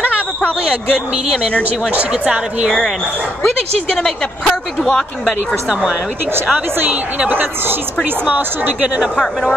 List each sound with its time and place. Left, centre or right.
1.6 s speech: right
3.9 s speech: centre
5.7 s speech: centre
7.2 s a woman's voice: right
9.1 s speech: centre